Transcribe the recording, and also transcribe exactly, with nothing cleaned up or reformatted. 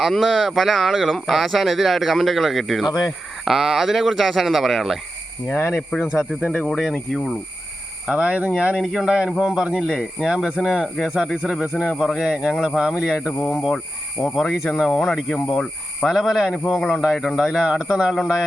അന്ന് പല ആളുകളും ആശാനെതിരായിട്ട് കമന്റുകളൊക്കെ ഇട്ടിരുന്നു. അതെ. ആ, അതിനെക്കുറിച്ച് ആശാൻ എന്താ പറയാനുള്ളത്? ഞാൻ എപ്പോഴും സത്യത്തിന്റെ കൂടെ നിൽക്കുകയുള്ളൂ. അതായത് ഞാൻ എനിക്കുണ്ടായ അനുഭവം പറഞ്ഞില്ലേ, ഞാൻ ബസ്സിന് K S R T സിയുടെ ബസ്സിന് പുറകെ ഞങ്ങൾ ഫാമിലിയായിട്ട് പോകുമ്പോൾ ഓ- പുറകിൽ ചെന്ന് ഹോണടിക്കുമ്പോൾ പല പല അനുഭവങ്ങളുണ്ടായിട്ടുണ്ട്. അതിൽ അടുത്ത നാളിലുണ്ടായ.